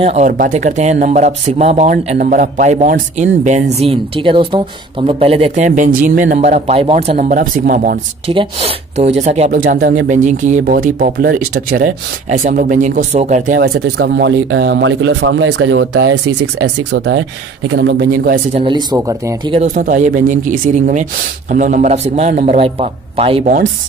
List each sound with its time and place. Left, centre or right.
0.0 s speech: right
5.7 s speech: right
8.3 s speech: right
18.6 s speech: centre
19.6 s speech: right